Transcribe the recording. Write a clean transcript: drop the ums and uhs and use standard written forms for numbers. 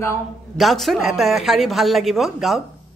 গাওকচোন এটা শাৰী, ভাল লাগিব, গাওক।